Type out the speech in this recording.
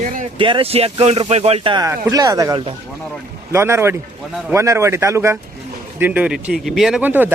1351 रुपये गोल्टा. कुठला दादा गोल्टा? लोणारवाडी, वनारवाडी, तालुका दिंडोरी. ठीक आहे. बियाणं कोणतं होतं?